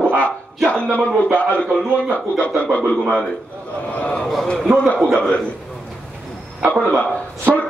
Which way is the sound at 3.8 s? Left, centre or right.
Left.